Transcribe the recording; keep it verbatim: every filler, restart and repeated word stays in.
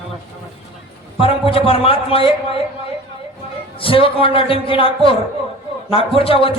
परमपूज्य परमात्मा एक सेवक मंडळ टिमकी नागपूर, नागपूरच्या वतीने.